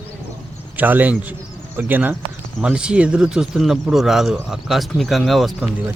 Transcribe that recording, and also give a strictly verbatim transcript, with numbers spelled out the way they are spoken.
Challenge, ఓకేనా? మనిషి ఎదురు చూస్తున్నప్పుడు రాదు, ఆకస్మికంగా వస్తుంది.